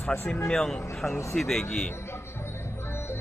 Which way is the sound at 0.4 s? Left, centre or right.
Centre.